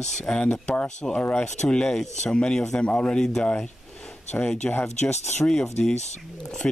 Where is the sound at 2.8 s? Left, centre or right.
Left.